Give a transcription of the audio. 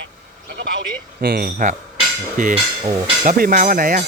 มันก็เบาดิ อืมครับ โอเค โอ้แล้วพี่มาวันไหนอะ